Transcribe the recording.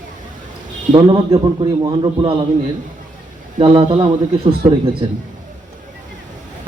ধন্যবাদ জ্ঞাপন করি মহান রাব্বুল আলামিনের যে আল্লাহ তাআলা আমাদেরকে সুস্থ রেখেছেন।